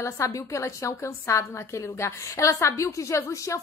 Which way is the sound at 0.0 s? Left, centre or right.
Left.